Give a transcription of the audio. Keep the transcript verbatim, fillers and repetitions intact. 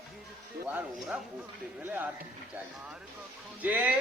আর ওরা বকতে ফেলে আর কিছু চাই না। যে।